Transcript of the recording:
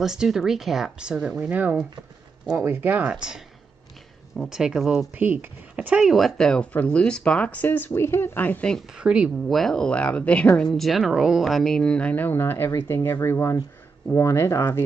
Let's do the recap so that we know what we've got. We'll take a little peek. I tell you what, though, for loose boxes, we hit, I think, pretty well out of there in general. I mean, I know not everything everyone wanted, obviously.